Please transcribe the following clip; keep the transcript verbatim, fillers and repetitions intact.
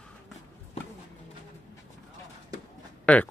Ecco.